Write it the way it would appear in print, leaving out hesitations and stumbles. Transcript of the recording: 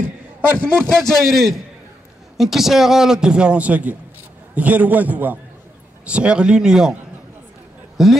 Ar tmurt tazzayrit. Nekk sɛiɣ la différence-agi gar wa d wa. Sɛiɣ l'union.